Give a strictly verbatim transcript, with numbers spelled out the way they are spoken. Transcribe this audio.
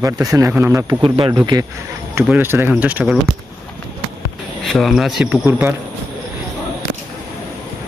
পারতেছেন। এখন আমরা পুকুর পাড় ঢুকে একটু পরিবেশটা দেখানোর চেষ্টা করব। সো আমরা আছি পুকুর পাড়।